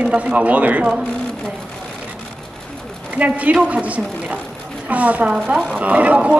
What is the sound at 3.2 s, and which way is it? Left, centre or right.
Speech, right.